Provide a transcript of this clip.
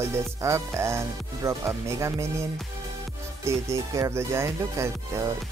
This up and drop a mega minion to take care of the giant. Look at the